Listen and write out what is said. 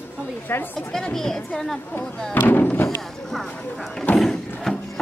It's gonna pull the car across.